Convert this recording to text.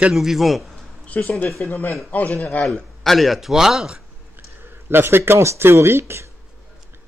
Nous vivons, ce sont des phénomènes en général aléatoires. La fréquence théorique